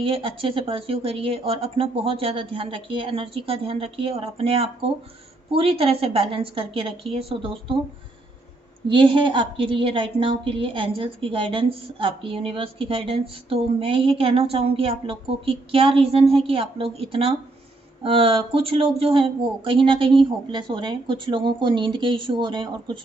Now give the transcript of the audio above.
अच्छे से परस्यू करिए और अपना बहुत ज़्यादा ध्यान रखिए, एनर्जी का ध्यान रखिए और अपने आप को पूरी तरह से बैलेंस करके रखिए। सो दोस्तों, ये है आपके लिए राइट now के लिए एंजल्स की गाइडेंस, आपके यूनिवर्स की गाइडेंस। तो मैं ये कहना चाहूँगी आप लोग को कि क्या रीज़न है कि आप लोग इतना कुछ लोग जो हैं वो कहीं ना कहीं होपलेस हो रहे हैं, कुछ लोगों को नींद के इशू हो रहे हैं और कुछ।